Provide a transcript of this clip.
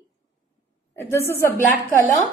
This is a black color.